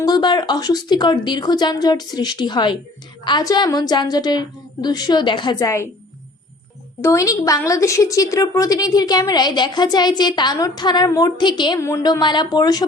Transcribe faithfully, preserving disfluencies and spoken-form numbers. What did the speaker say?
মঙ্গলবার অস্বস্তিকর দীর্ঘ যানজট সৃষ্টি হয়। আজও এমন যানজটের দৃশ্য দেখা যায়। দৈনিক বাংলাদেশের চিত্র প্রতিনিধির ক্যামেরায় দেখা যায় যে তানোর থানার মোড় থেকে মুন্ডমালা পৌরসভা।